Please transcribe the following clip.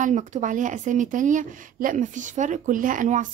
المكتوب عليها اسامي تانية، لا مفيش فرق، كلها أنواع.